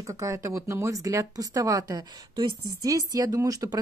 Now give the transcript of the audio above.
Какая-то вот, на мой взгляд, пустоватая. То есть здесь, я думаю, что